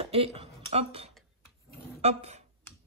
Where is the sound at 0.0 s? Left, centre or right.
Centre.